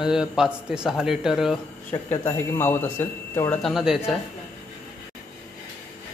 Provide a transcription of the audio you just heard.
5 ते 6 लिटर शक्यता आहे की मावत असेल, तेवढा त्यांना द्यायचा आहे.